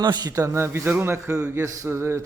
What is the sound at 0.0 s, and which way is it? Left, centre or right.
Speech, right.